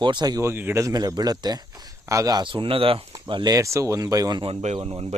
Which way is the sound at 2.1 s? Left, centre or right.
Right.